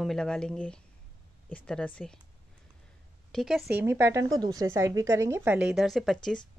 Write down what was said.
में लगा लेंगे इस तरह से, ठीक है। सेम ही पैटर्न को दूसरे साइड भी करेंगे। पहले इधर से 25